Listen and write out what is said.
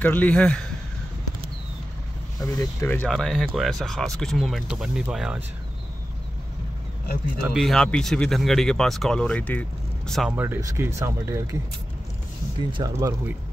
कर ली है, अभी देखते हुए जा रहे हैं। कोई ऐसा खास कुछ मूवमेंट तो बन नहीं पाया आज। अभी यहाँ पीछे भी धनगढ़ी के पास कॉल हो रही थी सांभर, इसकी सांभर डियर की 3-4 बार हुई।